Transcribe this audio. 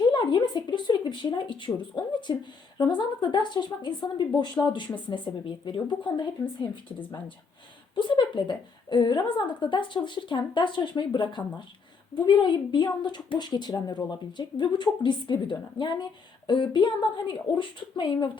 Şeyler yemesek bile sürekli bir şeyler içiyoruz. Onun için Ramazanlıkta ders çalışmak insanın bir boşluğa düşmesine sebebiyet veriyor. Bu konuda hepimiz hemfikiriz bence. Bu sebeple de Ramazanlıkta ders çalışırken ders çalışmayı bırakanlar, bu bir ayı bir anda çok boş geçirenler olabilecek ve bu çok riskli bir dönem. Yani bir yandan hani oruç tutmayayım.